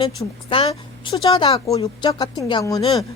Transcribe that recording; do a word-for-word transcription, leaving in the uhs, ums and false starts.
중국산 추젓하고 육젓 같은 경우는.